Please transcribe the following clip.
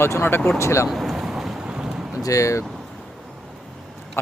আলোচনাটা করছিলাম যে।